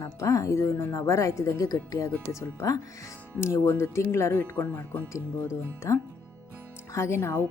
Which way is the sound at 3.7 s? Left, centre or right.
Left.